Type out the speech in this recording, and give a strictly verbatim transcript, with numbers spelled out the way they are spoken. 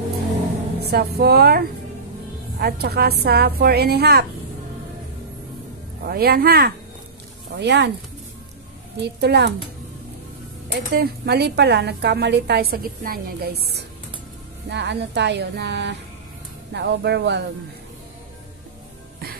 Sa four at saka sa four and a half. O, ayan ha. O, ayan. Dito lang. Ito, mali pala. Nagkamali tayo sa gitna niya, guys. Na ano tayo, na, na overwhelm.